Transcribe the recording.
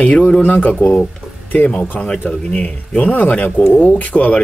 いろいろなんかこうテーマを考えた時に、世の中にはこう大きく分かれ